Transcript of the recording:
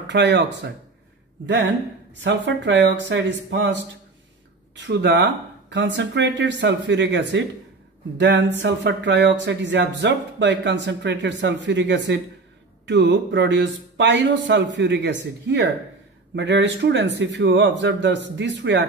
Trioxide. Then sulfur trioxide is passed through the concentrated sulfuric acid. Then sulfur trioxide is absorbed by concentrated sulfuric acid to produce pyrosulfuric acid. Here, my dear students, if you observe this